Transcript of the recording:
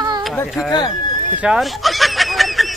ठीक है। कुछ और?